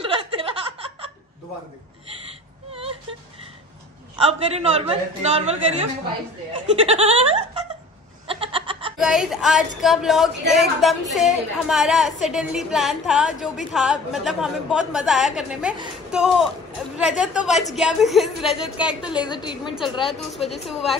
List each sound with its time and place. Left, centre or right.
0.0 s chuckle: centre
2.7 s whimper: centre
4.2 s a man's voice: centre
6.9 s a man's voice: centre
8.3 s a sound: centre
8.9 s a woman's voice: centre
19.2 s a woman's voice: centre
20.1 s a woman's voice: centre